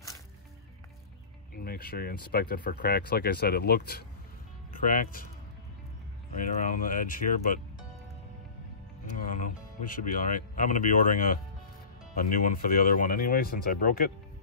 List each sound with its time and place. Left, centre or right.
1.5 s speech: left
6.3 s speech: centre
9.2 s speech: centre